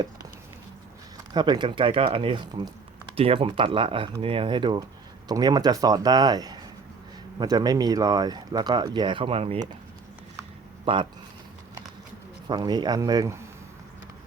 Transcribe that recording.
ถ้าเป็นกรรไกรก็อันนี้ผมจริงๆแล้วผมตัดละอ่ะนี่ให้ดู ตรงนี้มันจะสอดได้ มันจะไม่มีรอย แล้วก็แหย่เข้ามาตรงนี้ ตัด ฝั่งนี้อันหนึ่ง